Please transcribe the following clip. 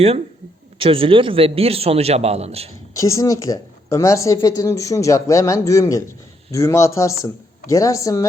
Düğüm çözülür ve bir sonuca bağlanır. Kesinlikle. Ömer Seyfettin'i düşününce akla hemen düğüm gelir. Düğümü atarsın, gerersin ve